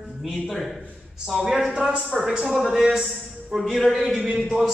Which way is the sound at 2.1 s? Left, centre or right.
Centre.